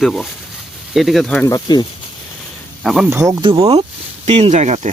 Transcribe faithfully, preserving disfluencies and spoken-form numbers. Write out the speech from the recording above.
দেব। এদিকে ধরেন বাপ্পি, এখন ভোগ দিব তিন জায়গাতে।